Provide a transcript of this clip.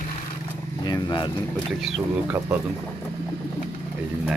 Yem verdim. Öteki suluğu kapadım. Elimden.